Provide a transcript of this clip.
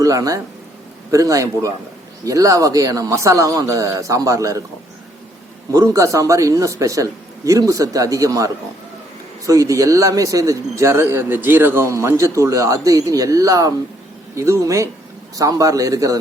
பொருளான பெருங்காயம் போடுவாங்க. எல்லா வகையான மசாலாவும் அந்த சாம்பாரில் இருக்கும். முருங்கைக்காய் சாம்பார் இன்னும் ஸ்பெஷல், இரும்பு சத்து அதிகமாக இருக்கும். ஸோ இது எல்லாமே சேர்ந்து இந்த ஜீரகம், மஞ்சத்தூள், அது இதுன்னு எல்லா இதுவுமே சாம்பாரில் இருக்கிறதுனால.